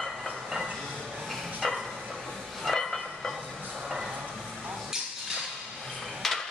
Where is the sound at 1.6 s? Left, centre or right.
Centre.